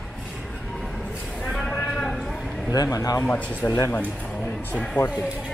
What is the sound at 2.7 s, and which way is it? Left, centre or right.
Speech, left.